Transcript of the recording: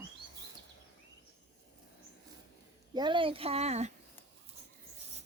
เยอะเลยค่ะ